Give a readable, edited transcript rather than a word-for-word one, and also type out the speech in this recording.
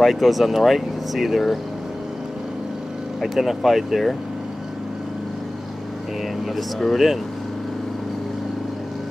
Right goes on the right. You can see they're identified there. And you just screw it in.